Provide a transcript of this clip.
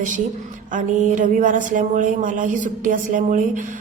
आणि रविवार असल्यामुळे मलाही सुट्टी असल्यामुळे.